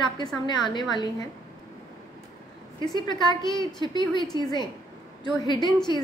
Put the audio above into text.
आपके सामने आने वाली हैं। किसी प्रकार की छिपी हुई चीज़ें, जो हिडन चीज़।